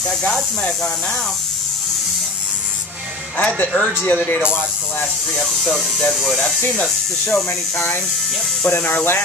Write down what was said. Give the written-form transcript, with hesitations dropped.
Got Godsmack on now. I had the urge the other day to watch the last 3 episodes of Deadwood. I've seen the show many times, but in our last